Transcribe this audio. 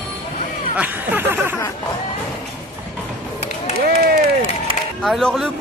Ouais. Alors le